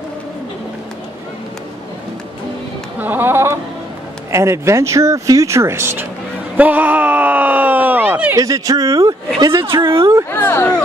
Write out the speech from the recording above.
An adventure futurist. Oh! Really? Is it true? Is it true? It's true.